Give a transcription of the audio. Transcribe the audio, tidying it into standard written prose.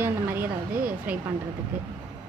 அந்த மாதிரி ஏதாவது ஃப்ரை பண்ணுறதுக்கு.